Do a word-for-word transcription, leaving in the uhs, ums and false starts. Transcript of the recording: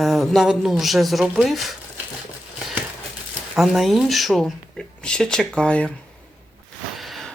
На одну вже зробив, а на іншу ще чекає.